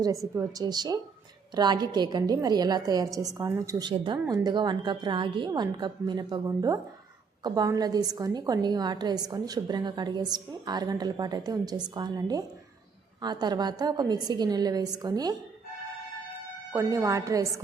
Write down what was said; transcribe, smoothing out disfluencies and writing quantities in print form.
Recipe వచ్చేసి రాగి cake అండి. మరి ఎలా తయారు చేసుకోవాలో చూసేద్దాం. ముందుగా 1 కప్ రాగి, 1 కప్ మినపగుండు ఒక బౌల్లో తీసుకొని కొన్ని వాటర్ వేసుకొని శుభ్రంగా కడిగేసి 6 గంటల పాటు అయితే ఉంచేసుకోవాలండి. ఆ తర్వాత ఒక మిక్సీ గిన్నెలో వేసుకొని కొన్ని వాటర్ వేసుకొని.